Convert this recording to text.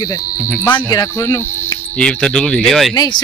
बांध के रखो नु। ये तो डूब ही गया भाई। नहीं।